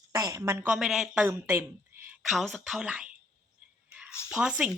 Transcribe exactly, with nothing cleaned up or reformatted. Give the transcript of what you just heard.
แต่มันก็ไม่ได้เติมเต็มเขาสักเท่าไหร่ เพราะสิ่ง